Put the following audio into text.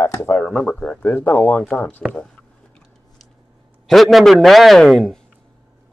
If I remember correctly. It's been a long time since I... Hit number 9.